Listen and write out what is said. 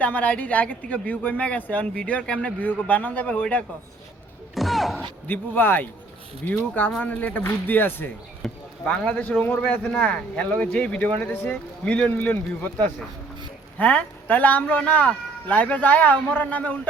আমার আইডির আগের থেকে ভিউ কমে গেছে, এখন ভিডিওর কেমনে ভিউ বানানো যাবে ওইটা কো। দীপু ভাই, ভিউ কামানোর একটা বুদ্ধি আছে। বাংলাদেশের ওমর ভাই আছে না, এর লগে যেই ভিডিও বানাইতেছে million million view করতেছে। হ্যাঁ, তাহলে আমরা না লাইভে যাই ওমরের নামে উল্টা।